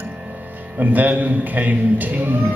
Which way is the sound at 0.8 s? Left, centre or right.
Right.